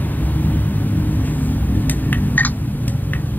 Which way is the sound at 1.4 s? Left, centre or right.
Left.